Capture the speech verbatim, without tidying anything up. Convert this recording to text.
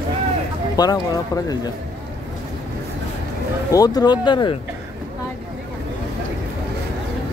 परा परा परा चल जा, उधर उधर।